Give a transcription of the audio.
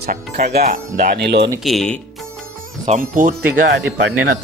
చక్కగా దానిలోనికి సంపూర్తిగా అది పండిన.